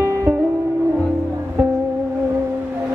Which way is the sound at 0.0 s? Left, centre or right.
Right.